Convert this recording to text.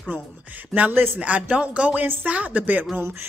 Now listen, I don't go inside the bedroom.